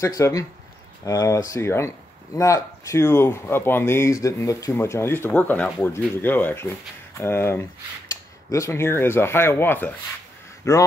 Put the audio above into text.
Six of them. Let's see here. I'm not too up on these. Didn't look too much on. I used to work on outboards years ago, actually. This one here is a Hiawatha. They're